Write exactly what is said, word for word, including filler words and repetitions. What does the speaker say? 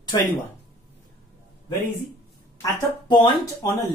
Twenty-one. Very easy. At a point on a